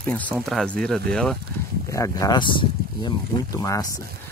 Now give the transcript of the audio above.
Suspensão traseira dela é a gás e é muito massa.